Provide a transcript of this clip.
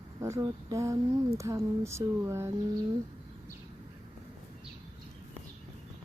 รถดำทำสวน.